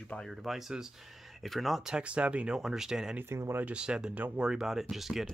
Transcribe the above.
You buy your devices. If you're not tech savvy, you don't understand anything than what I just said, then don't worry about it. Just get